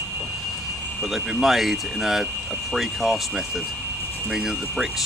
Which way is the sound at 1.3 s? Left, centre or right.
Centre.